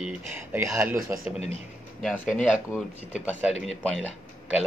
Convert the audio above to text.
Lagi halus pasal benda ni. Yang sekarang ni aku cerita pasal dia punya point lah. Kalau